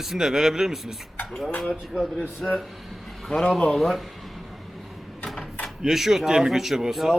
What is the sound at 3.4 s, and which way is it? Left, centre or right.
Speech, left.